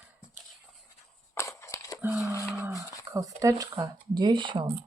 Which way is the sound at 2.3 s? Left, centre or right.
Right.